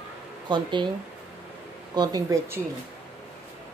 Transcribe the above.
Konting betchin.